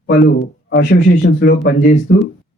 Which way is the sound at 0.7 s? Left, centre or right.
Left.